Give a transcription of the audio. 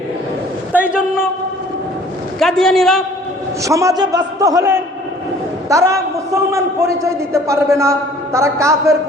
তাই জন্য কাদিয়ানীরা সমাজে ব্যস্ত হলে তারা মুসলমান পরিচয় দিতে পারবে না, তারা কাফের।